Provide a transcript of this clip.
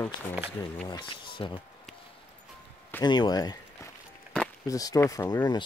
Smell is getting less, so. Anyway, there's a storefront. We were in a